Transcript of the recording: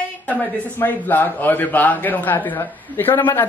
This is my vlog. Oh, di ba? Ganun ka, ate. Ikaw naman,